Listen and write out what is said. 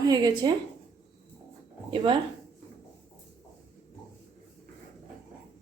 হয়ে গেছে। এবার।